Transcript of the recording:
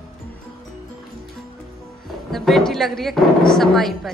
तो बेटी लग रही है सफाई पर।